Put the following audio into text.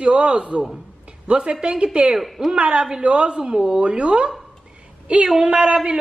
Você tem que ter um maravilhoso molho e um maravilhoso